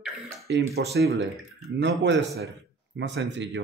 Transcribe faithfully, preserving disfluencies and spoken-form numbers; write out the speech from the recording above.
Imposible, no puede ser más sencillo.